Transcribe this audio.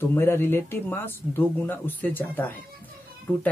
तो मेरा relative mass 2 गुना उससे ज़्यादा है, 2।